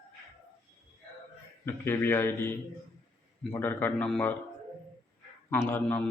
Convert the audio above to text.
KB ID, voter card number, Aadhaar number.